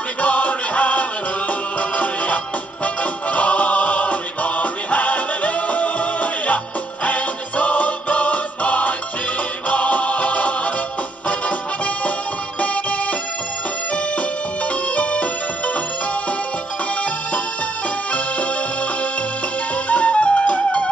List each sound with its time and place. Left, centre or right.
0.2 s music: left
15.0 s music: left
19.9 s music: left